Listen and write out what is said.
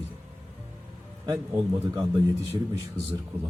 En olmadık anda yetişirmiş Hızır kula.